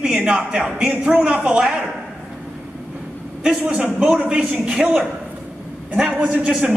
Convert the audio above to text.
Being knocked out, being thrown off a ladder. This was a motivation killer. And that wasn't just in